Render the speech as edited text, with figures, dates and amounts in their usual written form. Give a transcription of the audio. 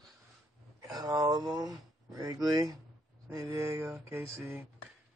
Got all of them. Wrigley, San Diego, KC.